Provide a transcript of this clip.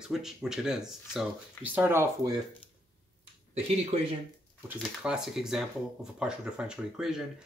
Which it is. So you start off with the heat equation, which is a classic example of a partial differential equation.